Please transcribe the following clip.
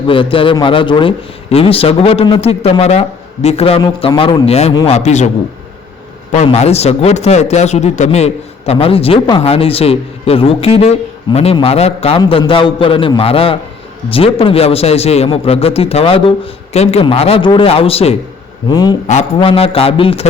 ભાઈ, અત્યારે મારા જોડે એવી સગવડ નથી કે તમારા દીકરાનો તમારો ન્યાય હું આપી શકું, પણ મારી સગવડ થાય ત્યાં સુધી તમે તમારી જે પણ હાનિ છે એ રોકીને મને મારા કામ ધંધા ઉપર અને મારા જે પણ વ્યવસાય છે એમાં પ્રગતિ થવા દો. કેમ કે મારા જોડે આવશે, હું આપવાના કાબિલ થઈ.